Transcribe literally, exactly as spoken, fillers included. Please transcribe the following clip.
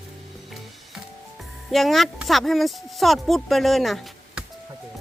อย่างงัดสับให้มันสอดปุดไปเลยนะ